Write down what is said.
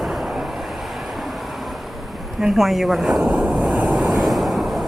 มันห่วยอยู่บ่ล่ะ